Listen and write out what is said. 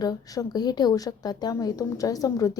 शंखही ठेवू शकता. त्यामुळे तुमच्या समृद्धी.